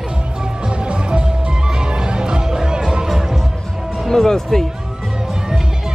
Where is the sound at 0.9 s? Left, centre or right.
Right.